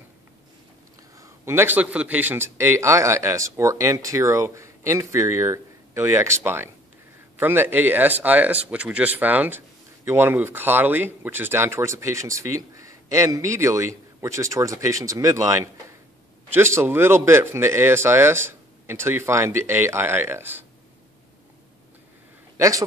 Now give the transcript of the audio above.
We'll next look for the patient's AIIS, or anterior-inferior iliac spine. From the ASIS, which we just found, you'll want to move caudally, which is down towards the patient's feet, and medially, which is towards the patient's midline, just a little bit from the ASIS until you find the AIIS. Next, we'll